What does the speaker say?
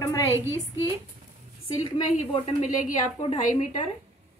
Bottom रहेगी इसकी, silk में ही बॉटम मिलेगी आपको 2.5 मीटर।